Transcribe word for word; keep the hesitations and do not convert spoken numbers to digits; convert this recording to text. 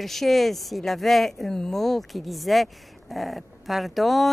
Chercher s'il avait un mot qui disait euh, pardon.